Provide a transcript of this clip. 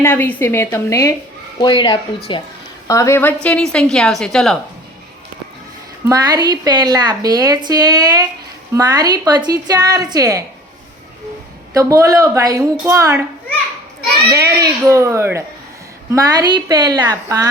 એના વિશે મેં તમને કોયડા પૂછ્યા. હવે વચ્ચેની સંખ્યા આવશે. ચલો, મારી પહેલા બે છે, મારી પછી ચાર છે, તો બોલો ભાઈ, હું કોણ? Very good. મારી પહેલા પાંચ.